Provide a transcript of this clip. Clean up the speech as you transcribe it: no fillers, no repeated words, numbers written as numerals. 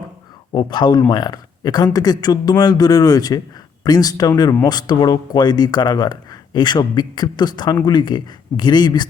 ও ফাউলমায়ার। এখান থেকে 14 মাইল দূরে রয়েছে প্রিন্সটাউনের মস্ত বড় কয়েদি কারাগার। এইসব বিক্ষিপ্ত স্থানগুলিকে ঘিরেই।